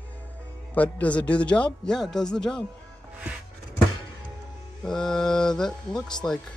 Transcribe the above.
But does it do the job? Yeah, it does the job. That looks like